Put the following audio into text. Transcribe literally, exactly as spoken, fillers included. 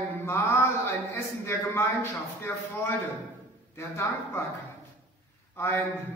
Mahl, ein Essen der Gemeinschaft, der Freude, der Dankbarkeit. Ein